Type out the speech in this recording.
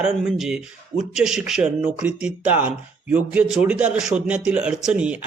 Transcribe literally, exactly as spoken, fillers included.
म्हणजे उच्च शिक्षण, नोकरीतील ताण, योग्य जोडीदार शोधण्यातील अडचणी.